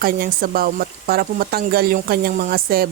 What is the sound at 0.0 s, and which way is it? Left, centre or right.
Speech, right.